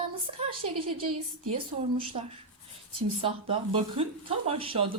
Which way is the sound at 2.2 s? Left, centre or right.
Centre.